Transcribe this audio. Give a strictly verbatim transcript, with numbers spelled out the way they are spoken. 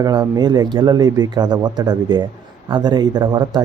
ಮೇಲೆ ಗೆಲ್ಲಲೇಬೇಕಾದ ಒತ್ತಡವಿದೆ. ಆದರೆ ಇದರ ಹೊರತಾಗಿ.